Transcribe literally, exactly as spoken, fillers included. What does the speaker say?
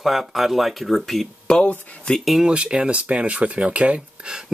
Clap, I'd like you to repeat both the English and the Spanish with me, okay?